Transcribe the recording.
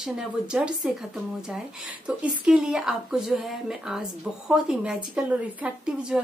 है वो जड़ से खत्म हो जाए। तो इसके लिए आपको जो है मैं आज बहुत ही मैजिकल और इफेक्टिव जो है।